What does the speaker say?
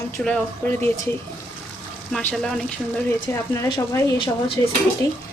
চুলায় অফ করে দিয়েছি। মাশাআল্লাহ অনেক সুন্দর হয়েছে। আপনারা সবাই এই সহজ রেসিপিটি